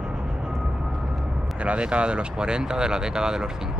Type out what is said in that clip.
De la década de los 40, de la década de los 50.